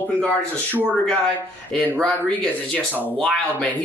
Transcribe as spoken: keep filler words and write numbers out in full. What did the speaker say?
Open guard. He's a shorter guy, and Rodriguez is just a wild man. He